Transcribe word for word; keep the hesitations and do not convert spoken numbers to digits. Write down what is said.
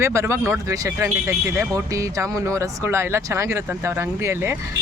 ಬರುವಾಗ ನೋಡಿದ್ವಿ, ಶೆಟ್ರ ಅಂಗಡಿ ತೆಗ್ದಿದೆ. ಬೋಟಿ, ಜಾಮೂನು, ರಸಗುಲ್ಲ ಎಲ್ಲ ಚೆನ್ನಾಗಿರುತ್ತಂತೆ ಅವ್ರ ಅಂಗಡಿಯಲ್ಲಿ.